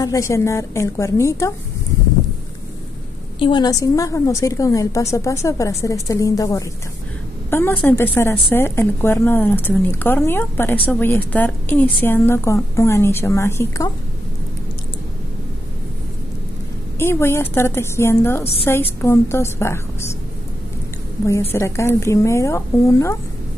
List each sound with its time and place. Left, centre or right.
0.0 s a woman's voice: centre
3.3 s a woman's voice: centre
17.0 s a woman's voice: centre
18.4 s a woman's voice: left
18.7 s a woman's voice: centre
21.3 s a woman's voice: centre